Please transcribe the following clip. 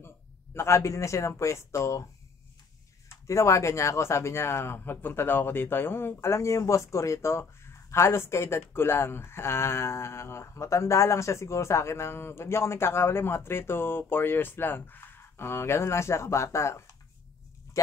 Nakabili na siya ng pwesto. Tinawagan niya ako, sabi niya magpunta daw ako dito. Yung alam niyo yung boss ko rito, halos kaedad ko lang. Matanda lang siya siguro sa akin ng, hindi ako nagkakamali, mga 3 to 4 years lang. Ganun lang siya kabata.